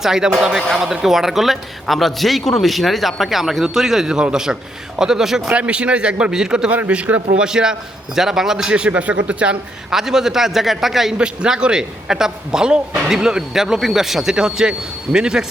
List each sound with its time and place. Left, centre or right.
0.0 s a man's voice: centre
5.5 s a man's voice: centre
6.7 s a man's voice: right
9.9 s a man's voice: centre